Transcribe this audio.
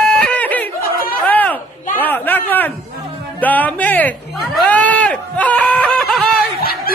Oh! Oh, last one! Dami! Ay! Ay!